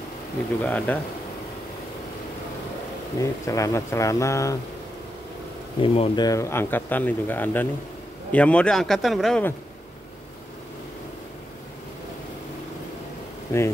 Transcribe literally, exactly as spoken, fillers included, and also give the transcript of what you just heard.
Ini juga ada. Ini celana-celana. Ini model angkatan ini juga ada nih. Ya model angkatan berapa, Bang? Nih.